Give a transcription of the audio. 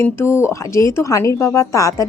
কিন্তু যেহেতু হানির বাবা তাড়াতাড়ি